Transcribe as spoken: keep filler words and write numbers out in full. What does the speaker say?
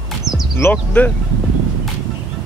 Locked.